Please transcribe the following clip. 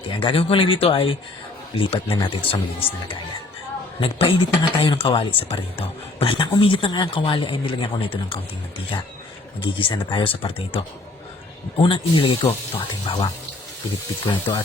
Kaya ang gagawin ko lang dito ay lipat lang natin ito sa malinis na lagayan. Nagpainit na nga tayo ng kawali sa parte nito. Pag nang uminit na nga ang kawali ay nilagyan ko na ito ng kaunting mantika. Magigisa na tayo sa parte nito. Unang inilagay ko itong ating bawang. Pinitpit ko na ito at